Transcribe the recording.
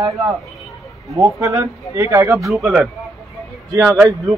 आएगा mauve colour, एक आएगा ब्लू कलर। जी हाँ गाइस, ब्लू।